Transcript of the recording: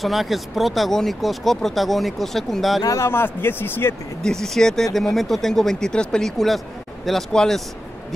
Personajes protagónicos, coprotagónicos, secundarios. Nada más, 17. 17, de momento tengo 23 películas, de las cuales